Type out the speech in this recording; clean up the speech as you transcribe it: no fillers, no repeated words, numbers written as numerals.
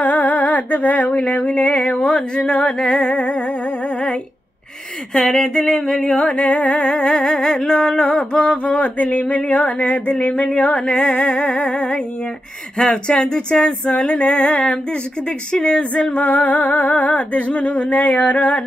Dibe wile wile wan jinane. Here dilê milyone lolo bavo dilê milyone dilê milyone. Hev çend û çend saline em dikişînin zilma dijmin û neyarane.